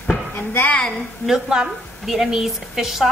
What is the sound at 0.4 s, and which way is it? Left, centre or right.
Speech, left.